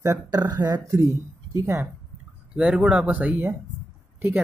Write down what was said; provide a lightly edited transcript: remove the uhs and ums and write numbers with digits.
Factor है 3, ठीक है, वेरी गुड, आपका सही है, ठीक है।